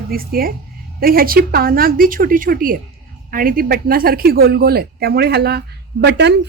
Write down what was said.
दिसतीये. तर ह्याची पानं अगदी छोटी छोटी आहेत आणि ती बटनासारखी गोल गोल आहेत, त्यामुळे ह्याला बटन.